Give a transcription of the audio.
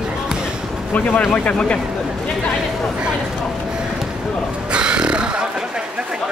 もう一回、もう一回、もう一回。